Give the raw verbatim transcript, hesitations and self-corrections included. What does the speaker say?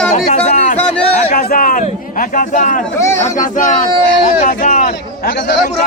এক হাজার, এক হাজার, এক হাজার, এক হাজার, এক হাজার, এক হাজার।